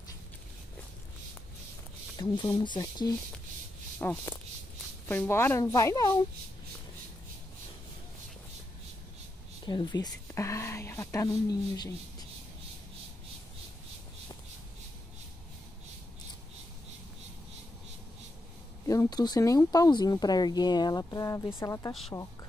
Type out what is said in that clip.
Então vamos aqui. Ó, foi embora? Não vai não. Quero ver se... Ai, ela tá no ninho, gente. Eu não trouxe nenhum pauzinho pra erguer ela, pra ver se ela tá choca.